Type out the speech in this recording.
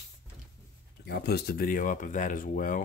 I'll post a video up of that as well.